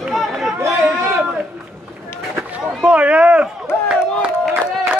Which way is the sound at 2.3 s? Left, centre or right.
Right.